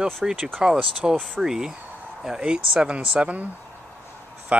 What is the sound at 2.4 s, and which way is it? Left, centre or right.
Speech, centre.